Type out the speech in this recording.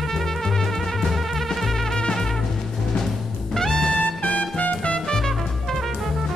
(no speech)